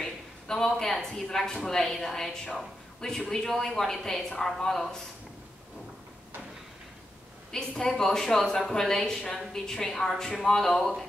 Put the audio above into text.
Novel GANs is electroplay in the NHL, which visually validates our models. This table shows a correlation between our tree model